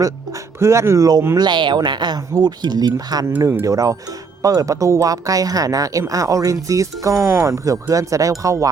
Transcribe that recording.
เพื่อนล้มแล้วนะอ่ะพูดผิดลิ้นพันหนึ่งเดี๋ยวเราเปิดประตูวาร์ปไกลหานาง MR Oranges ก่อนเผื่อเพื่อนจะได้เข้าวา